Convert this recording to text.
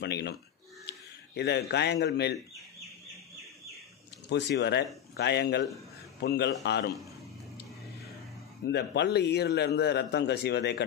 பண்ணிக்கணும். இதை காயங்கள் மேல் பூசி வர காயங்கள் புண்கள் ஆறும். இந்த பல்லு ஈரிலிருந்து ரத்தம் கசிவதை.